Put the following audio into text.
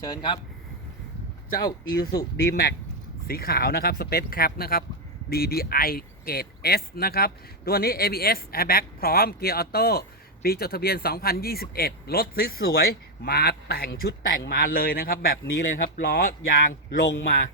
เชิญครับ เจ้า Isuzu D-Max สีขาวนะครับ Space Cab นะครับ DDI เกรด S นะครับ ตัวนี้ ABS Airbag พร้อมเกียร์ออโต้ ปีจดทะเบียน 2021 รถสวยๆมาแต่งชุดแต่งมาเลยนะครับ แบบนี้เลยครับ ล้อยางลงมา